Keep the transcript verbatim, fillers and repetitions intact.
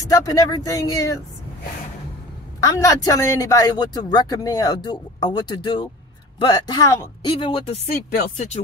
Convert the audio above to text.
Up and everything is. I'm not telling anybody what to recommend or do or what to do, but how even with the seatbelt situation.